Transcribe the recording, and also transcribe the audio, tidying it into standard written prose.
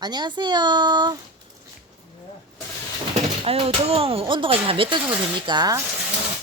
안녕하세요. 아유, 뜨거운 온도가 지금 한 몇 도 정도 됩니까?